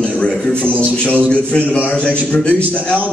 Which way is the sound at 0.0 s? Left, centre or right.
Left.